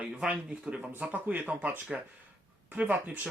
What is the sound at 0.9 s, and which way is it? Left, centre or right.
Speech, right.